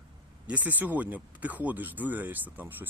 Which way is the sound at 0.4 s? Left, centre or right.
Centre.